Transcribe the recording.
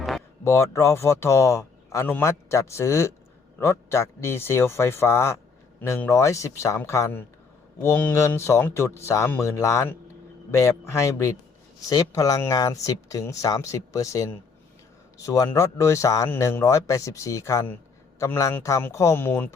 บอร์ดรฟท.อนุมัติจัดซื้อรถจักรดีเซลไฟฟ้า 113 คัน วงเงิน 2.3 หมื่นล้าน แบบไฮบริด เซฟพลังงาน 10 ถึง 30% ส่วนรถโดยสาร 184 คัน กำลังทำข้อมูล